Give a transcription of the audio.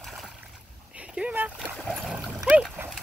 Come here, Mel. Hey.